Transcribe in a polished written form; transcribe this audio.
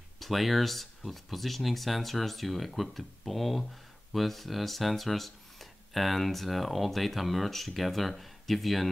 players with positioning sensors, you equip the ball with sensors, and all data merged together give you